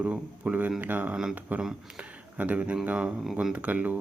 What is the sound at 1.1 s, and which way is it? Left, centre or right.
Speech, centre.